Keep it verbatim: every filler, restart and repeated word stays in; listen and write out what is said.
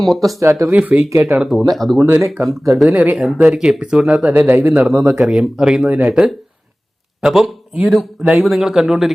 മൊത്തം strategy fake ആയിട്ടാണ് തോന്നുന്നത്. അതുകൊണ്ട് തന്നെ കണ്ടു തന്നെ അറിയാം എന്തായിരിക്കും എപ്പിസോഡിനകത്ത് അല്ലെ ലൈവിൽ നടന്നതെന്നൊക്കെ അറിയാം അറിയുന്നതിനായിട്ട്. അപ്പം ഈ ഒരു ലൈവ് നിങ്ങൾ കണ്ടുകൊണ്ടിരിക്കുന്ന.